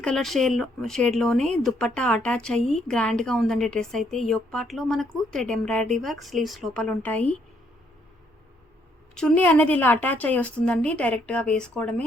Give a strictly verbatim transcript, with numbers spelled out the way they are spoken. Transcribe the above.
Colour shade షేడ్లోనే dupatta attach అయ్యి గ్రాండ్గా ఉందండి డ్రెస్ అయితే. యోక్ పార్ట్లో మనకు thread embroidery work, sleeves లోపల ఉంటాయి. చున్నీ అనేది ఇలా అటాచ్ అయ్యి వస్తుందండి, డైరెక్ట్గా వేసుకోవడమే.